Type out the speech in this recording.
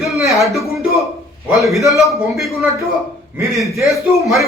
విధుల్ని అడ్డుకుంటూ వాళ్ళు విధుల్లోకి పంపించుకున్నట్లు మీరు ఇది చేస్తూ మరి.